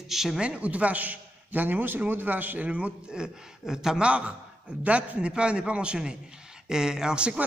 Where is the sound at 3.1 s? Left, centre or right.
Centre.